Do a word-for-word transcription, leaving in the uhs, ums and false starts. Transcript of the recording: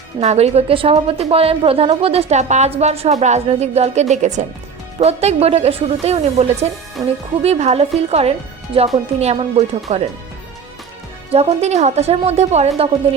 নাগরিক ঐক্যের সভাপতি বলেন, প্রধান উপদেষ্টা পাঁচবার সব রাজনৈতিক দলকে ডেকেছেন। প্রত্যেক বৈঠকের শুরুতেই উনি বলেছেন উনি খুবই ভালো ফিল করেন যখন তিনি এমন বৈঠক করেন। যখন তিনি হতাশার মধ্যে পড়েন তখন তিনি।